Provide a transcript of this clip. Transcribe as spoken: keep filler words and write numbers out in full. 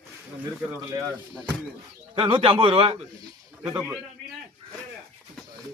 இருக்கிறத விடலையா? கிலோ நூற்றி ஐம்பது ரூபா சித்தப்பு.